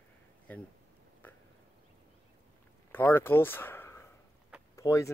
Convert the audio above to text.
And particles, poison.